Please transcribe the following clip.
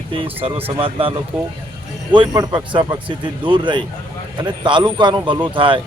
સર્વ સમાજના લોકો કોઈ પણ પક્ષાપક્ષીથી દૂર રહી અને તાલુકાનું ભલું થાય.